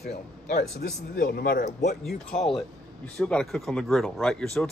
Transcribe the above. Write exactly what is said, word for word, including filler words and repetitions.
Film. All right, so this is the deal. No matter what you call it, you still gotta cook on the griddle, right? You're still